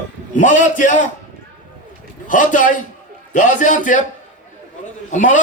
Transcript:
Malatya, Hatay, Gaziantep, Malatya.